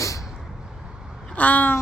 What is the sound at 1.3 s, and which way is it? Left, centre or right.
Cat, left.